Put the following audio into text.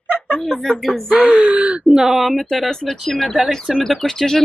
Za duży. No, a my teraz lecimy dalej, chcemy do Kościerzyny.